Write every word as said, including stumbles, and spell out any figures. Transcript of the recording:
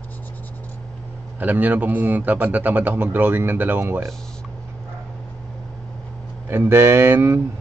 Alam niyo na po mong tamad na tamad ako mag-drawing ng dalawang wire. And then,